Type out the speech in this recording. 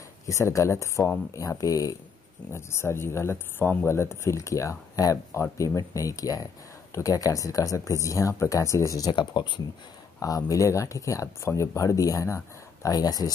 कि सर गलत फॉर्म यहाँ पे, सर जी गलत फॉर्म गलत फिल किया है और पेमेंट नहीं किया है, तो क्या कैंसिल कर सकते हैं? जी हाँ, पर कैंसिल रजिस्ट्रेशन का आपको ऑप्शन मिलेगा, ठीक है। आप फॉर्म जब भर दिए है ना, तो कैंसिल।